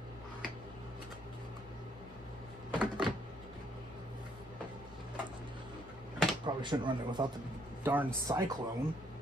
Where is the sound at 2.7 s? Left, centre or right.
Centre.